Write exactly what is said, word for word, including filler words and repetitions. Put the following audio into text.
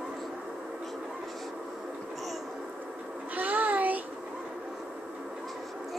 Hi.